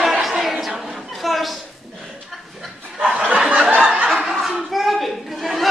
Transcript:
Backstage. Plus, I've got some bourbon, because I